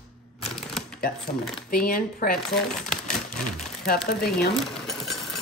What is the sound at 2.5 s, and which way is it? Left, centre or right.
Speech, centre.